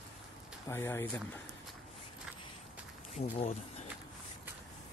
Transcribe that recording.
A ja idem u Voden.